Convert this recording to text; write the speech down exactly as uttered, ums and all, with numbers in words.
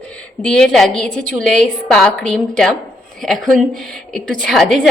দিয়ে লাগিয়েছি চুলে স্পা ক্রিমটা। এখন একটু ছাদে।